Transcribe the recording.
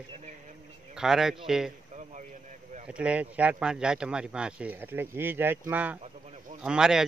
ખારક છે, એટલે 4-5 જાત અમારી પાસે છે. એટલે એ જાતમાં અમારે.